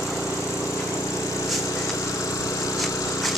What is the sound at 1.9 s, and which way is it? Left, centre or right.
Vehicle, left.